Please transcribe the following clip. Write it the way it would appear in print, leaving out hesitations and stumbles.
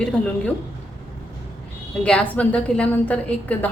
घालून घेऊ. गॅस बंद केल्यानंतर एक 10